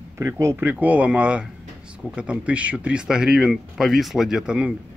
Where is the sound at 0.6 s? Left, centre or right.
Centre.